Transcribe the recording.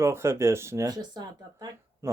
Trochę, wiesz, nie? Przesada, tak?